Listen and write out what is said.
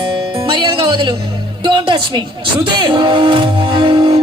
మర్యాదగా వదులు. Don't touch me. Shruti.